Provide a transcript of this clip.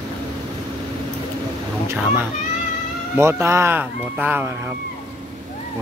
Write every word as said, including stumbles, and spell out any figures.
ลงช้ามาก โมต้าโมต้ามานะครับ